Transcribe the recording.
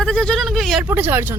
যাওয়ার জন্য নাকি এয়ারপোর্টে যাওয়ার জন্য?